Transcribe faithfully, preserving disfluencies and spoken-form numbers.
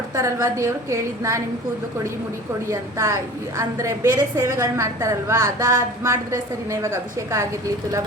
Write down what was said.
ಕೊಡ್ತಾರಲ್ವಾ, ದೇವ್ರು ಕೇಳಿದ್ನಾ ನಿಮ್ಮ ಕೂದಲು ಕೊಡಿ, ಮುಡಿ ಕೊಡಿ ಅಂತ? ಅಂದರೆ ಬೇರೆ ಸೇವೆಗಳು ಮಾಡ್ತಾರಲ್ವಾ, ಅದ ಅದು ಮಾಡಿದ್ರೆ ಸರಿನಾ? ಇವಾಗ ಅಭಿಷೇಕ ಆಗಿರಲಿ, ತುಲಾಭಾರ.